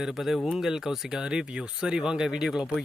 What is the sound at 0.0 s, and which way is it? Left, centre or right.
Speech, centre.